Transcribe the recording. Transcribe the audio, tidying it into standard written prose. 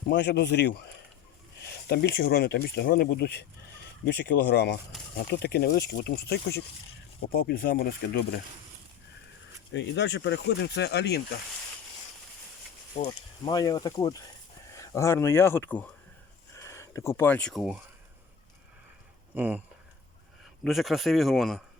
Майже дозрів. Там більше грони, там більше грони будуть більше кілограма. А тут такі невеличкі, бо тому що цей кущик попав під заморозки добре. І далі переходимо, це Алінка. От, має отаку от гарну ягодку, таку пальчикову. О, дуже красиві грона.